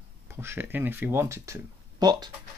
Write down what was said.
Push it in if you wanted to. But